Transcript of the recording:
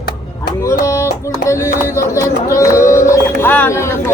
आणि बोला कुंडली. हा आनंद.